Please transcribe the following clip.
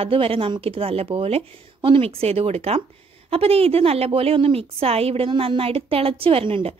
അതുവരെ നമുക്കിത് നല്ലപോലെ ഒന്ന് മിക്സ് ചെയ്ത് കൊടുക്കാം. അപ്പോൾ ഇത് നല്ലപോലെ ഒന്ന് മിക്സായി ഇവിടെ നിന്ന് നന്നായിട്ട് തിളച്ച് വരുന്നുണ്ട്.